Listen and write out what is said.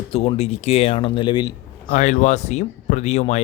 എടുത്തുകൊണ്ടിരിക്കുകയാണ് നിലവിൽ. അയൽവാസിയും പ്രതിയുമായ.